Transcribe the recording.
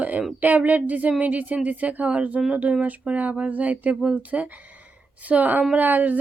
Tablet দিছে, medicine দিছে খাওয়ার জন্য, 2 মাস পরে আবার যাইতে বলছে। সো আমরা আর।